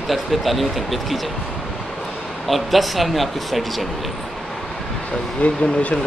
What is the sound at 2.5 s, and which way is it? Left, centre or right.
Speech, centre.